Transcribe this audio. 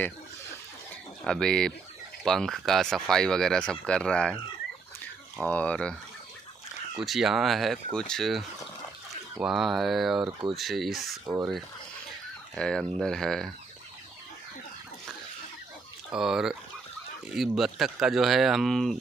अभी पंख का सफाई वगैरह सब कर रहा है। और कुछ यहाँ है, कुछ वहाँ है और कुछ इस और है, अंदर है। और ये बत्तख का जो है हम।